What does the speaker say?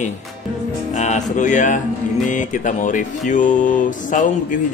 Nah, seru ya. Ini kita mau review Saung Bukit Hijau.